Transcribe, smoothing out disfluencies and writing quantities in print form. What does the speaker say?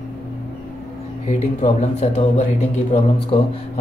Heating problems है, तो over heating की प्रॉब्लम्स को।